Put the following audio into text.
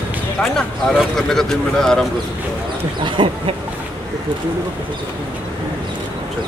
आराम करने का दिन मिला, आराम कर सकता हूँ।